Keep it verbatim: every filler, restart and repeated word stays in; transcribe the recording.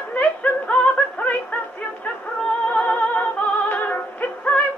Nations arbitrate their future troubles. It's time.